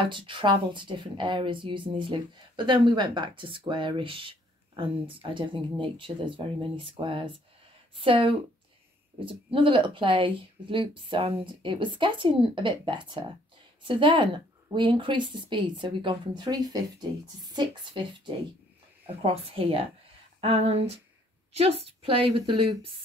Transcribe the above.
To travel to different areas using these loops. But then we went back to squarish, and I don't think in nature there's very many squares. So it was another little play with loops, and it was getting a bit better. So then we increased the speed. So we've gone from 350 to 650 across here, and just play with the loops.